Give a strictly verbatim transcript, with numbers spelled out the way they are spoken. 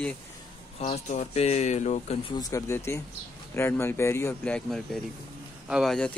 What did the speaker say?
ये ख़ास तौर पे लोग कंफ्यूज कर देते हैं रेड मलबेरी और ब्लैक मलबेरी को। अब आ जाती।